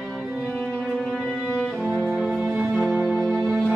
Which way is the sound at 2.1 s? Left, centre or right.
Centre.